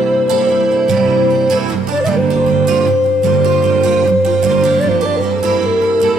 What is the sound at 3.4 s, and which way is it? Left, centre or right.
Music, centre.